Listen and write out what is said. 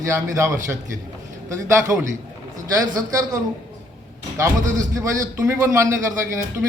जी आम्ही 10 वर्षात केली, तर ती दाखवली तर जाहीर सत्कार करू. कामं तर दिसली पाहिजे. तुम्ही पण मान्य करता की नाही तुम्ही?